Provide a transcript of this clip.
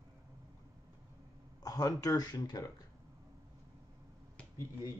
Hunter Shinkaruk. BEAU.